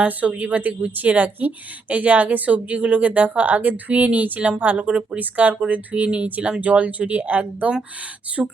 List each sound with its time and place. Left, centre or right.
0.0 s a woman's voice: right
8.4 s speech: centre